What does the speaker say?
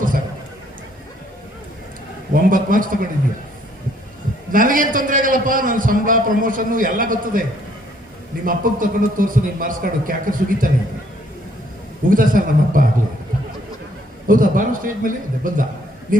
Sir, 9 marks ತಗೊಂಡಿದ್ದೀಯ, ನನಗೇನು ತೊಂದರೆ ಆಗಲ್ಲಪ್ಪ, ನನ್ನ ಸಂಬಳ, ಪ್ರಮೋಷನ್ನು ಎಲ್ಲ ಬರ್ತದೆ. ನಿಮ್ಮ ಅಪ್ಪಗೆ ತಗೊಂಡು ತೋರಿಸು ನಿಮ್ಮ ಮಾರ್ಕ್ಸ್ ಕಾರ್ಡು, ಕ್ಯಾಕರ್ ಸುಗಿತಾನೆ. ಉಗಿದ ಸರ್ ನಮ್ಮಪ್ಪ ಆಗಲಿ. ಹೌದಾ, ಬಾರೋ ಸ್ಟೇಜ್ ಮೇಲೆ ಅಂದೆ. ಬಂದ.